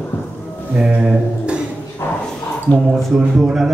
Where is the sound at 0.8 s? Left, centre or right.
Centre.